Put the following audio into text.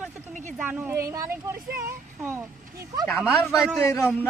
করছে তুমি কি জানো? বেইমানি করছে। ও। কি কর? আমার ভাই তো এরকম।